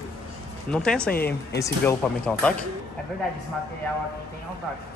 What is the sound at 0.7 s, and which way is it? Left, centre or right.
Speech, centre.